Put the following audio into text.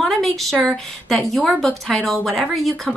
Want to make sure that your book title, whatever you come